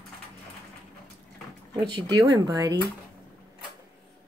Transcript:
What you doing, buddy?